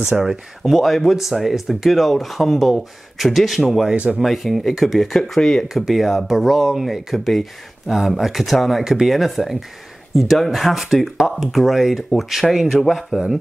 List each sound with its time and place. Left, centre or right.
0.2 s speech: centre
3.9 s speech: right
4.2 s speech: centre
5.7 s speech: centre